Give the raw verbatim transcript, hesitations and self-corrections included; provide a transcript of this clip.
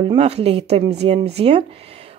الماء، خليه يطيب مزيان مزيان.